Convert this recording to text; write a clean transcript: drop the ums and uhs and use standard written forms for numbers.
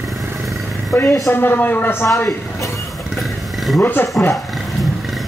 र यही सन्दर्भमा एउटा साह्रै रोचक कुरा।